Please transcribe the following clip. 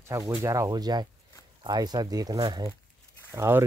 अच्छा गुजारा हो जाए, ऐसा देखना है। और।